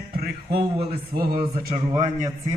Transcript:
Приховували свого зачарування цим.